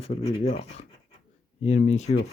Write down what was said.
01 yok. 22 yok.